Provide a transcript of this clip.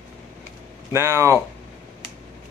Now,